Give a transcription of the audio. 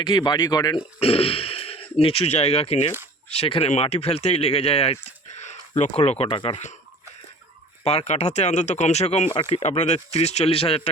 কি বাড়ি করেন নিচু জায়গা কিনে, সেখানে মাটি ফেলতেই লেগে যায় লক্ষ লক্ষ টাকার। পার কাঠাতে অন্তত কমসে কম আর কি আপনাদের 30-40 হাজার টাকা।